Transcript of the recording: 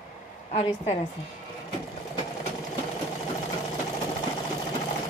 और इस तरह से।